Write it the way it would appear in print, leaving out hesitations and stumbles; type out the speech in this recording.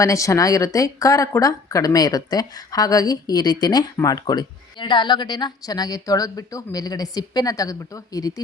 ಚೆನ್ನಾಗಿರುತ್ತೆ, ಖಾರ ಕೂಡ ಕಡಿಮೆ ಇರುತ್ತೆ. ಹಾಗಾಗಿ ಈ ರೀತಿಯೇ ಮಾಡ್ಕೊಳ್ಳಿ. ಎರಡು ಆಲೂಗಡ್ಡೆನ ಚೆನ್ನಾಗಿ ತೊಳೆದ್ಬಿಟ್ಟು ಮೇಲುಗಡೆ ಸಿಪ್ಪೆನ ತೆಗೆದ್ಬಿಟ್ಟು ಈ ರೀತಿ.